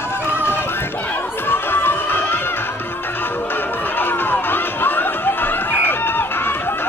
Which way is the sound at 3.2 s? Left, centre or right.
Left.